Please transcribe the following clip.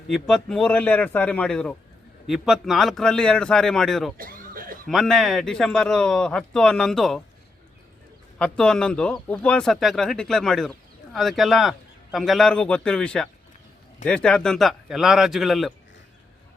23ರಲ್ಲಿ ಎರಡು ಸಾರಿ ಮಾಡಿದರು, 24ರಲ್ಲಿ ಎರಡು ಸಾರಿ ಮಾಡಿದರು. ಮೊನ್ನೆ ಡಿಸೆಂಬರು 10, 11, 10, 11 ಉಪವಾಸ ಸತ್ಯಾಗ್ರಹ ಡಿಕ್ಲೇರ್ ಮಾಡಿದರು. ಅದಕ್ಕೆಲ್ಲ ತಮಗೆಲ್ಲರಿಗೂ ಗೊತ್ತಿರೋ ವಿಷಯ, ದೇಶದಾದ್ಯಂತ ಎಲ್ಲ ರಾಜ್ಯಗಳಲ್ಲೂ.